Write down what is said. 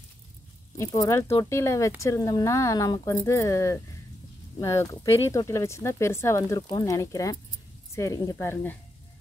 இப்போ ஒரு நாள் தொட்டியில் வச்சுருந்தோம்னா நமக்கு வந்து பெரிய தொட்டியில் வச்சுருந்தா பெருசாக வந்திருக்கும்னு நினைக்கிறேன். சரி, இங்கே பாருங்கள்.